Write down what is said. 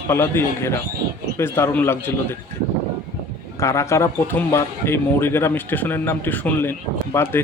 পালা দিয়ে ঘেরা, বেশ দারুণ লাগছিল দেখতে। কারা কারা প্রথমবার এই মৌরিগ্রাম স্টেশনের নামটি শুনলেন বা।